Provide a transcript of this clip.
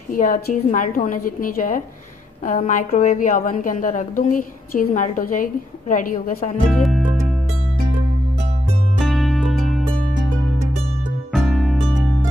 या चीज़ मेल्ट होने जितनी जो है माइक्रोवेव या ओवन के अंदर रख दूँगी, चीज़ मेल्ट हो जाएगी, रेडी हो गया सैंडविच।